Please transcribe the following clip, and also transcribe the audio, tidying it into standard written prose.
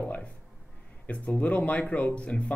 Life. It's the little microbes and